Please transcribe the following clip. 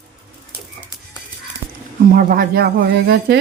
আমার ভাজা হয়ে গেছে।